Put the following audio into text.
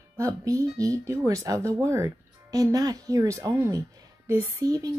But be ye doers of the word, and not hearers only, deceiving